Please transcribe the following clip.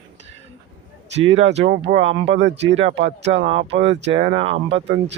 ചീര ചുവപ്പ് 50, ചീര പച്ച 40, ചേന 55.